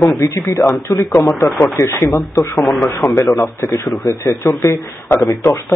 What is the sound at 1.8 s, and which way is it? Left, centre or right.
Speech, left.